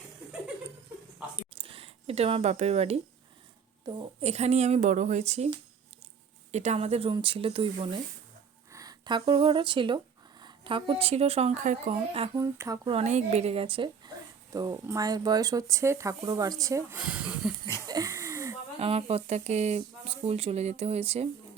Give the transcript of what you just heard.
এটা আমার বাপের বাড়ি। তো এখানেই আমি বড় হয়েছি। এটা আমাদের রুম ছিল দুই বোনের। ঠাকুর ঘরও ছিল, ঠাকুর ছিল সংখ্যায় কম, এখন ঠাকুর অনেক বেড়ে গেছে। তো মায়ের বয়স হচ্ছে, ঠাকুরও বাড়ছে। আমার কর্তাকে স্কুল চলে যেতে হয়েছে।